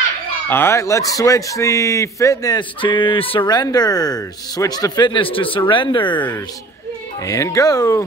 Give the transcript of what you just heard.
All right, let's switch the fitness to surrenders. Switch the fitness to surrenders. And go.